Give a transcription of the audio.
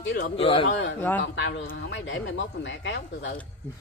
Chỉ lượm vừa thôi, còn tao luôn không mấy để mai mốt thì mẹ kéo từ từ.